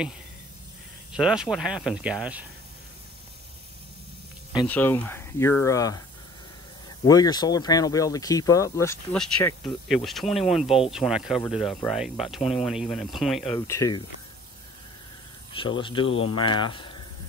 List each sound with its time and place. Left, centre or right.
1.1 s speech: centre
4.6 s speech: centre
7.1 s speech: centre
13.4 s speech: centre
15.8 s speech: centre